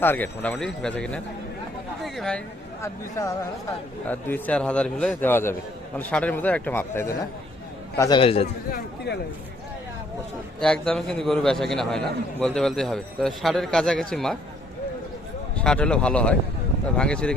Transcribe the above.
Target মোটামুটি বেচা কিনা? আর 2-4 হাজার হলে দেওয়া যাবে, মানে 60-এর মধ্যে একটা মাপ, তাই তো না? কাছাকাছি যেতে একদমই কিন্তু গরু বেচা কিনা হয় না, বলতে বলতে হবে। তো 60-এর কাছাকাছি মাপ, 60 হলে ভালো হয়। তা ভাঙে চুরি।